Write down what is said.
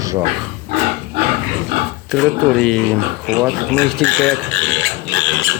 Жах. Території їм хватить. Ми їх тільки як.